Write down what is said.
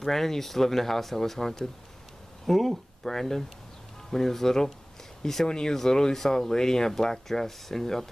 Brandon used to live in a house that was haunted. Who? Brandon, when he was little. He said when he was little, he saw a lady in a black dress up.